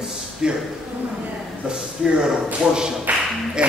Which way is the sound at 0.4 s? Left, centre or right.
Centre.